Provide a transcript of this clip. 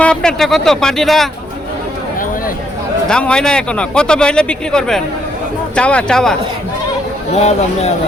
আপনারটা কত পাটিরা? দাম হয় না এখনো। কত হইলে বিক্রি করবেন? চাওয়া চাওয়া।